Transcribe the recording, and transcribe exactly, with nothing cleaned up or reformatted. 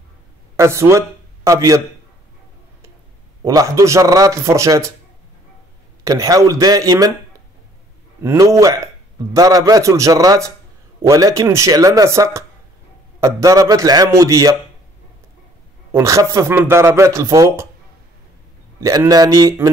أسود أبيض. ولاحظوا جرات الفرشاة، كنحاول دائما نوع الضربات والجرات، ولكن نمشي على نسق الضربات العمودية ونخفف من ضربات الفوق، لأنني من.